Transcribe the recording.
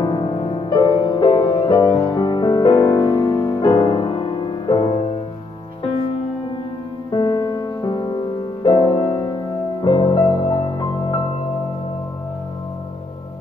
(no speech)